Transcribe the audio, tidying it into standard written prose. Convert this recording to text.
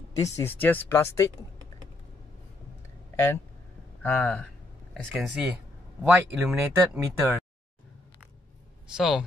This is just plastic, and as you can see, white illuminated meter. So